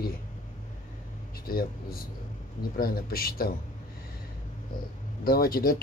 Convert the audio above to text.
Что-то я неправильно посчитал. Давайте до.